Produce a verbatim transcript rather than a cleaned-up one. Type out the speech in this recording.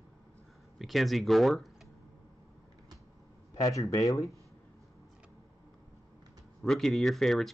Mackenzie Gore. Patrick Bailey. Rookie of the Year favorites,